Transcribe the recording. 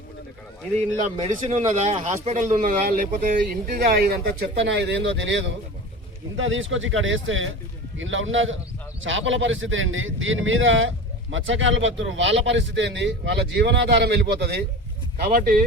ఇది ఇంట్లో మెడిసిన్ ఉన్నదా, హాస్పిటల్ ఉన్నదా, లేకపోతే ఇంటిదా, ఇదంతా చెత్తనా, ఇదేందో తెలియదు. ఇంత తీసుకొచ్చి ఇక్కడ వేస్తే ఇంట్లో ఉన్న చేపల పరిస్థితి ఏంది, దీని మీద మత్స్యకారులు బతురు, వాళ్ళ పరిస్థితి ఏంది, వాళ్ళ జీవనాధారం వెళ్ళిపోతుంది. కాబట్టి.